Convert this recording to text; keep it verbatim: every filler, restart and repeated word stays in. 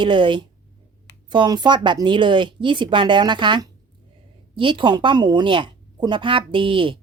เลย ฟองฟอดแบบนี้เลย ยี่สิบ วันแล้วนะคะ ยีสต์ของป้าหมูเนี่ย คุณภาพดี